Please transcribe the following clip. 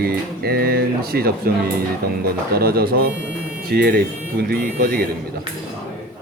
NC 접점이던 건 떨어져서 GL의 불이 꺼지게 됩니다.